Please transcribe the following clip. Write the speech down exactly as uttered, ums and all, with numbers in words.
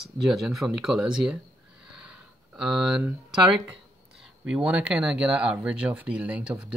Judging from the colors here. And Tariq, we wanna kinda get an average of the length of